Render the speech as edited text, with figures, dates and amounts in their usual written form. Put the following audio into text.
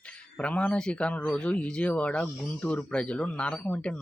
ప్రమాణ స్వీకారం రోజు విజయవాడ, గుంటూరు ప్రజలు నరకం అంటే.